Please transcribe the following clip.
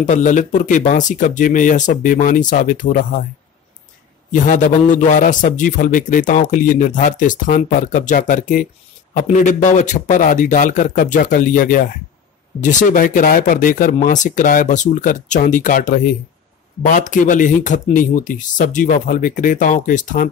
जनपद ललितपुर के बांसी कब्जे में यह सब बेमानी साबित हो रहा है। यहाँ दबंगों द्वारा सब्जी फल विक्रेताओं के लिए निर्धारित स्थान पर कब्जा करके अपने डिब्बा व छप्पर आदि डालकर कब्जा कर लिया गया है, जिसे वह किराए पर देकर मासिक किराया वसूल कर चांदी काट रहे हैं। बात केवल यहीं खत्म नहीं होती। सब्जी व फल विक्रेताओं के स्थान।